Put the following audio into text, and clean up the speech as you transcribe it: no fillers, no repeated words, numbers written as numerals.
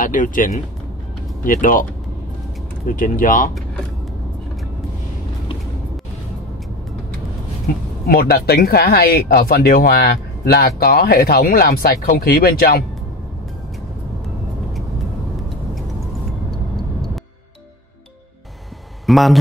Điều chỉnh nhiệt độ, điều chỉnh gió. Một đặc tính khá hay ở phần điều hòa là có hệ thống làm sạch không khí bên trong. Màn.